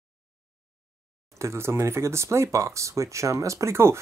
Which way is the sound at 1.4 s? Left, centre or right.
Right.